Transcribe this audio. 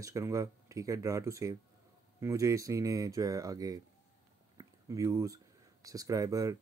करूँगा, ठीक है, draw to save. मुझे इसी ने जो है आगे व्यूज़, सब्सक्राइबर।